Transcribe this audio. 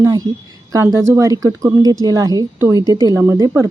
नाही. कांदा जो बारीक कट करून घेतलेला आहे तो इथे तेलामध्ये परत.